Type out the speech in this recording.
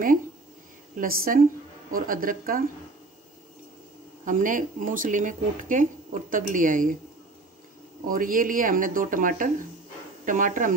में लहसुन और अदरक का हमने मूसली में कूट के और तब लिया ये। और ये लिए हमने 2 टमाटर। टमाटर हमने।